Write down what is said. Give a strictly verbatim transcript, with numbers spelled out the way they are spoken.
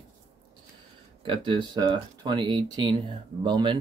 Got this uh, twenty eighteen Bowman.